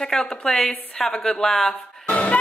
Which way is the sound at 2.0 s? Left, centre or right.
Left.